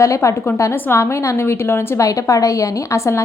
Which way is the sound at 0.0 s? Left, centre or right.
Left.